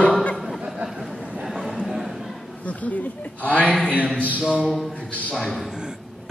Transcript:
I am so excited.